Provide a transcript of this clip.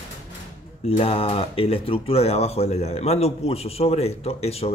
la estructura de abajo de la llave. Mando un pulso sobre esto, es sobre